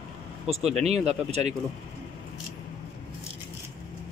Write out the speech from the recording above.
اس کول نہیں ہوندا پیا بیچاری کولوں۔